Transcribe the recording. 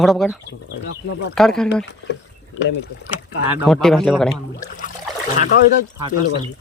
પકડ પકડ, કાઢ કાઢ કાઢ. લે મિત્રો. મોટી માછલી પકડે. ફાટો હોય તો પેલું.